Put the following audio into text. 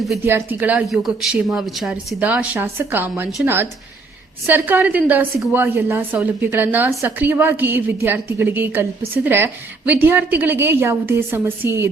ವಿದ್ಯಾರ್ಥಿಗಳ ಯೋಗಕ್ಷೇಮ ವಿಚಾರಿಸಿದ ಶಾಸಕ ಮಂಜುನಾಥ್, ಸರ್ಕಾರದಿಂದ ಸಿಗುವ ಎಲ್ಲಾ ಸೌಲಭ್ಯಗಳನ್ನು ಸಕ್ರಿಯವಾಗಿ ವಿದ್ಯಾರ್ಥಿಗಳಿಗೆ ಕಲ್ಪಿಸಿದರೆ ವಿದ್ಯಾರ್ಥಿಗಳಿಗೆ ಯಾವುದೇ ಸಮಸ್ಯೆ.